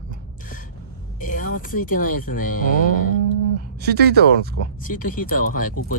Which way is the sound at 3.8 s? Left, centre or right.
Right.